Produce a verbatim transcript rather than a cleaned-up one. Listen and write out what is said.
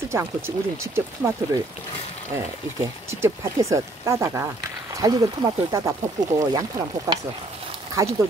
쓰지 않고 우리는 직접 토마토를 예, 이렇게 직접 밭에서 따다가 잘 익은 토마토를 따다 볶고 양파랑 볶아서 가지도.